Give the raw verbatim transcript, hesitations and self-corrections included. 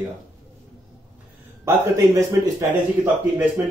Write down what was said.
बात करते हैं इन्वेस्टमेंट स्ट्रेटेजी की, तो आपकी इन्वेस्टमेंट।